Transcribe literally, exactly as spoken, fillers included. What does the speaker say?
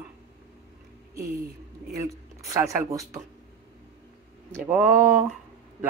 Y el salsa al gusto. Llegó.